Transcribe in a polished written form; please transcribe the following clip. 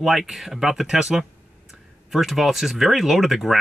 Like about the Tesla, first of all, it's just very low to the ground.